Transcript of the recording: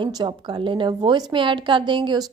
Chop कर लेना, वो इसमें ऐड कर देंगे। उस।